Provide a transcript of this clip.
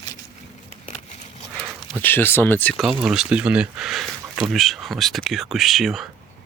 От ще саме цікаво, ростуть вони поміж ось таких кущів.